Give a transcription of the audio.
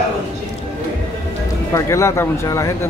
¿Para qué lata, mucha? La gente.